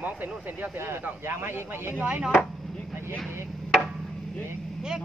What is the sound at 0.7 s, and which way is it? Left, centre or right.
Speech, right.